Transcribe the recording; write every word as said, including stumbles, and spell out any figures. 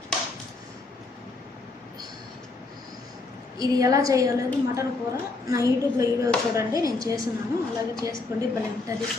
ఇది ఎలా చేయాలో మటన్ కూర నా యూట్యూబ్లో వీడియో చూడండి, నేను చేస్తున్నాను. అలాగే చేసుకోండి, భలే ఉంటుంది.